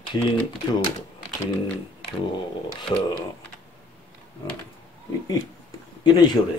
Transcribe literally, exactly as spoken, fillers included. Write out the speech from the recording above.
진주, 진주성. 어, 이, 이, 이런 식으로.